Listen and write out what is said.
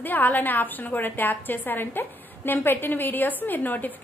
All అనే option కూడా tap చేశారంటే నేను పెట్టిన వీడియోస్ మీరు నోటిఫికేషన్.